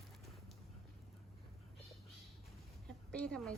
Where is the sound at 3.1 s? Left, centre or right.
Centre.